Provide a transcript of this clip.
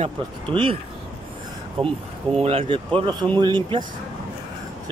A prostituir. Como las del pueblo son muy limpias.